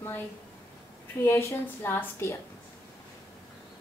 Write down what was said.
My creations last year.